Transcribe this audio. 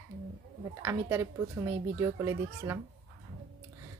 But আমি তারে প্রথমেই ভিডিও কলে দেখছিলাম।